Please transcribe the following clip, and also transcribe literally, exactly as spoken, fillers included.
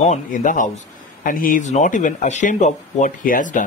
On in the house, and he is not even ashamed of what he has done.